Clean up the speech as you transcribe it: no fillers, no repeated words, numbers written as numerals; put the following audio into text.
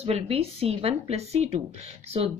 Will be C1 plus C2. So